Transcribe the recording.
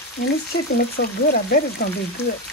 And this chicken looks so good. I bet it's going to be good.